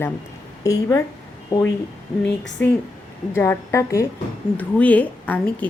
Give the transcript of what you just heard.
এইবার ওই মিক্সিং জারটাকে ধুয়ে আমি।